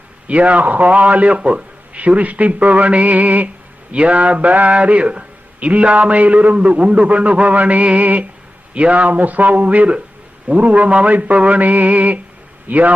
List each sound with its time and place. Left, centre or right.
0.3 s a man's voice: right